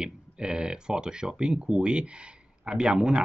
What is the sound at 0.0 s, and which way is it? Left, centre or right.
Speech, right.